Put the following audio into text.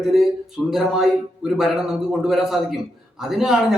സുന്ദരമായി ഒരു ഭരണം നമുക്ക് കൊണ്ടുവരാൻ സാധിക്കും. അതിനാണ്.